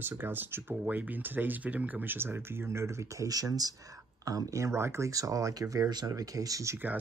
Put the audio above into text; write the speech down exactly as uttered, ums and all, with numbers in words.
What's up, guys? It's your boy Waby. In today's video, I'm going to show you how to view your notifications um, in Rocket League. So all like your various notifications you guys.